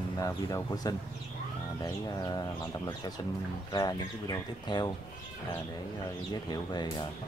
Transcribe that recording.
Video của Sinh để làm động lực cho Sinh ra những cái video tiếp theo để giới thiệu về.